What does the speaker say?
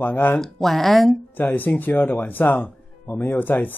晚安。晚安。在星期二的晚上，我们又再次。